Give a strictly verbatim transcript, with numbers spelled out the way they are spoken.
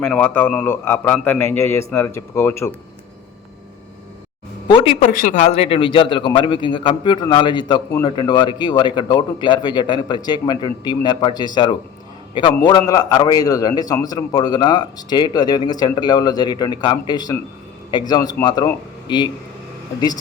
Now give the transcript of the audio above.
వాతావరణంలో ఆ ప్రాంతాన్ని ఎంజాయ్ చేస్తున్నారని చెప్పుకోవచ్చు. పోటీ పరీక్షలకు హాజరయ్యేటువంటి విద్యార్థులకు, మరి ముఖ్యంగా కంప్యూటర్ నాలెడ్జ్ తక్కువ ఉన్నటువంటి వారికి వారి యొక్క డౌట్ క్లారిఫై చేయడానికి ప్రత్యేకమైనటువంటి టీంని ఏర్పాటు చేశారు. ఇక మూడు వందల అరవై ఐదు రోజులు, అంటే సంవత్సరం పొడుగునా స్టేట్, అదేవిధంగా సెంట్రల్ లెవెల్లో జరిగేటువంటి కాంపిటీషన్ ఎగ్జామ్స్కి మాత్రం ఈ డిజిటల్.